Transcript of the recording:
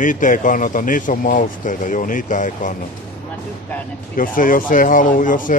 Niitä ei kannata, niissä on mausteita, joo, niitä ei kannata. Mä tykkään, että pitää Jos ei halua.